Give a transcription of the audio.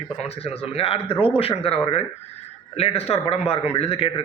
இப்போ கமெண்ட் செக்ஷனில் சொல்லுங்கள். அடுத்து ரோபோ சங்கர் அவர்கள் லேட்டஸ்ட்டாக ஒரு படம் பார்க்கும் பொழுது கேட்டிருக்காரு.